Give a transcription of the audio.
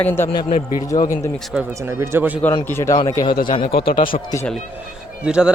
কিন্তু আপনি আপনার বীর্যও কিন্তু মিক্স করে ফেলছেন। আর বীর্য বশীকরণ কি সেটা অনেকে হয়তো জানে, কতটা শক্তিশালী। দুইটা।